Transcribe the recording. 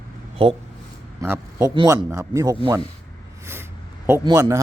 หกนะครับ หกม้วนนะครับ มีหกม้วน หกม้วนนะครั